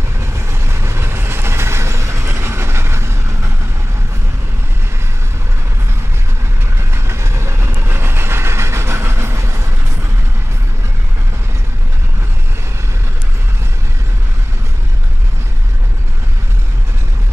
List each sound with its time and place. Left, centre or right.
0.2 s vehicle: right
6.9 s train: right